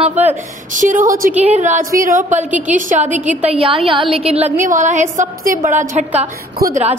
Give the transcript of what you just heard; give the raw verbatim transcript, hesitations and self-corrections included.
पर शुरू हो चुकी है राजवीर और पलकी की शादी की तैयारियां, लेकिन लगने वाला है सबसे बड़ा झटका खुद राज।